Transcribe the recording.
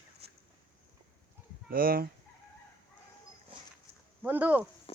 বন্ধু।